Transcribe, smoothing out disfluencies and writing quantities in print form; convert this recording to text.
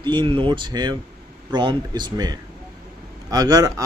3 notes हैं prompt इसमें। अगर।